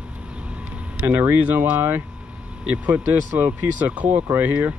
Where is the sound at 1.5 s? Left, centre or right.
Right.